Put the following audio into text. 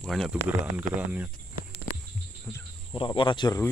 Banyak tuh gerakan-gerakannya. Ora jeru.